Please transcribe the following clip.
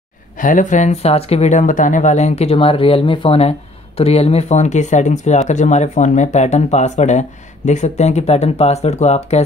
Hello friends, आज के video में बताने वाले हैं कि जो हमारा Realme phone है तो Realme phone की सेटिंग्स पे जाकर जो हमारे फ़ोन में पैटर्न पासवर्ड है, देख सकते हैं कि पैटर्न पासवर्ड को आप कैसे।